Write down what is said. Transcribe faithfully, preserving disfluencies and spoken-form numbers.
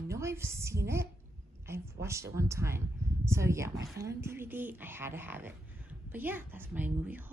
I know I've seen it. I've watched it one time. So yeah, when I found it on D V D, I had to have it. But yeah, that's my movie haul.